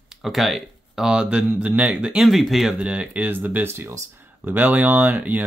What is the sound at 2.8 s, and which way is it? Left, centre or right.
Speech, centre.